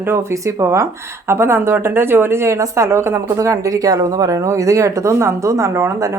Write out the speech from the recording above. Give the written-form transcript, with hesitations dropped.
ഓഫീസിൽ പോവാം. അപ്പോൾ നന്ദുവേട്ടന്റെ ജോലി ചെയ്യുന്ന സ്ഥലമൊക്കെ നമുക്കൊന്ന് കണ്ടിരിക്കാമല്ലോ എന്ന് പറയുന്നു. ഇത് കേട്ടതും നന്ദു നല്ലോണം തന്നെ.